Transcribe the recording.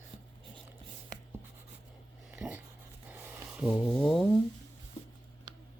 또.